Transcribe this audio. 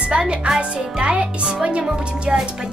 С вами Ася и Тая, и сегодня мы будем делать.